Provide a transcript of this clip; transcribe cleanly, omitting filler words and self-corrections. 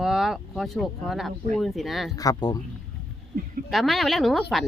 ขอโชคขอลาภปู่จังซี่นะ ครับผม กลับมายามแลงหนูมาฝัน